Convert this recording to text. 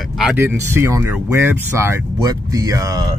I didn't see on their website what the